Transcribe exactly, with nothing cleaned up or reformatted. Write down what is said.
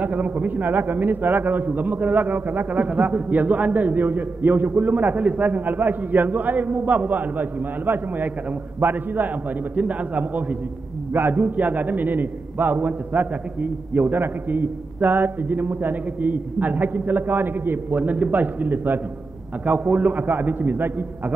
Zaka zama kwamishina, zaka minista, zaka zama shugaban makaranta, zaka zama kaza kaza kaza. Yanzu an da yaushe yaushe kullum muna ta lissafin albashi. Yanzu ai mu ba mu ba albashi ma, albashin mu yayi kaɗan, ba da shi za a yi amfani ba tunda an samu ofishi, ga dukiya, ga da menene, ba ruwan ta. Sata kake yi, yaudara kake yi, satsa jinin mutane kake yi, alhakin talakawa ne kake, wannan duk ba shi cikin lissafi. Aka kullum aka abinci mai zaki aka.